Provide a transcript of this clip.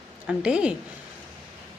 అంటే.